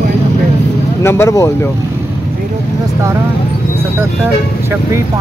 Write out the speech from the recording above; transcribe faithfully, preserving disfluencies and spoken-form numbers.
نمبر بول دیو۔ زیرو تن سو ستاراں ستتر چھبی۔